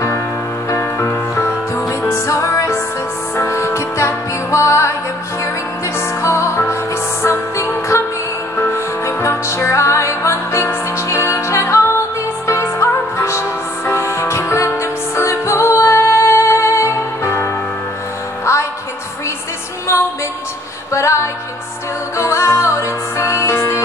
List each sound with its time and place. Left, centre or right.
0.7 s music: left
5.9 s music: left
8.7 s music: left
20.9 s music: left